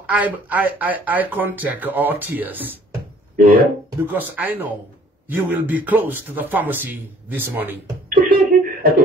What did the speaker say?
Eye contact or tears. Yeah. Because I know you will be close to the pharmacy this morning. Okay.